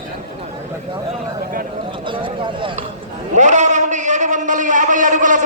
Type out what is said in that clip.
మూడో రౌండ్ 750 అడుగుల.